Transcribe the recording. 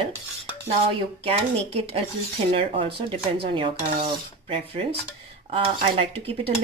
Now you can make it a little thinner also, depends on your preference. I like to keep it a